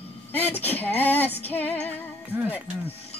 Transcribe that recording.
And Cass, Cass. Okay.